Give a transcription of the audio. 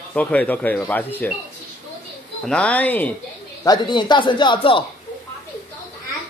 都可以，都可以，爸爸谢谢。来，来弟弟，你大声叫阿祖。